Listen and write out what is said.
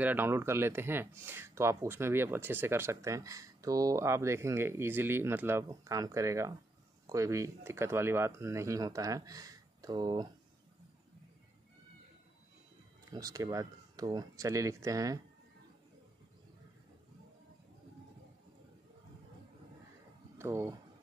वगैरह डाउनलोड कर लेते हैं तो आप उसमें भी आप अच्छे से कर सकते हैं। तो आप देखेंगे ईज़िली मतलब काम करेगा, कोई भी दिक्कत वाली बात नहीं होता है। तो उसके बाद तो चलिए लिखते हैं। तो।